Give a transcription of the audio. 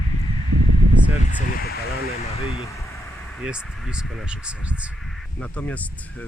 Serce niepokalane Maryi jest blisko naszych serc. Natomiast